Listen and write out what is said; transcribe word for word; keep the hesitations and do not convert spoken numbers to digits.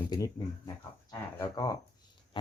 ไปนิดนึงนะครับอ่าแล้วก็